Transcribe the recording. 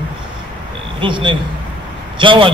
różnych działań.